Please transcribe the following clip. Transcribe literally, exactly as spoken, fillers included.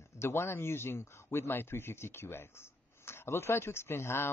The one I'm using with my three fifty Q X. I will try to explain how.